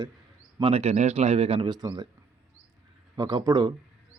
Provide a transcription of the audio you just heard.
మనకి national highway కనిపిస్తుంది. ఒకప్పుడు.